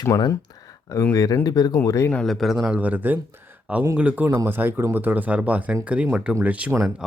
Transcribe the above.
லட்சுமணன் இவங்க 2 பேருக்கும் ஒரே நாளில் பிறந்தநாள் வருது. அவங்களுக்கும் நம்ம சாய் குடும்பத்தோட சார்பாக சங்கரி மற்றும் லட்சுமணன்.